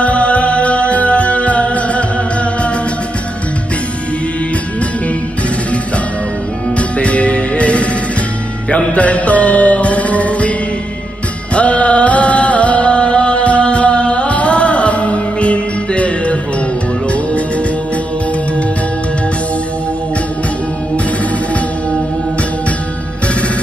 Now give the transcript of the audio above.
你到底踮在佗位？啊，面的何路？